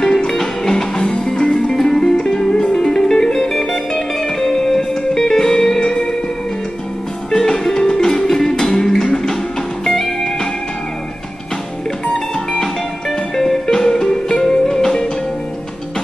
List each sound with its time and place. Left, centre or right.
0.0 s music: centre
5.8 s music: left
7.2 s music: centre
13.4 s music: centre